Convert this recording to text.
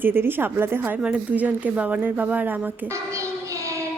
নিজেদেরই সামলাতে হয়, মানে দুজনকে, বাবানের বাবা আর আমাকে।